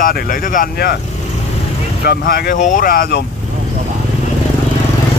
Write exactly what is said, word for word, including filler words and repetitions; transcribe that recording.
Ra để lấy thức ăn nhá. Cầm hai cái hũ ra dùm.